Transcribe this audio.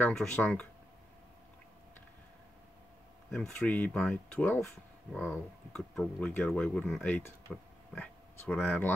Countersunk M3 by 12. Well, you could probably get away with an 8, but that's what I had